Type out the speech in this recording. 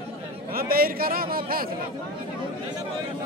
वहाँ बैर करा वहाँ फैसला।